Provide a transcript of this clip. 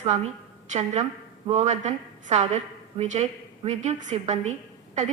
స్వామి, చంద్రం, గోవర్ధన్, సాగర్, విజయ్, విద్యుత్ సిబ్బంది.